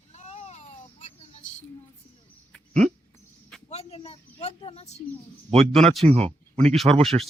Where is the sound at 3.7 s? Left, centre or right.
Left.